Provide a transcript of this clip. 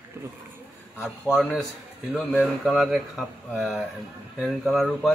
আর পরনে ছিল মেরুন কালারের উপরে।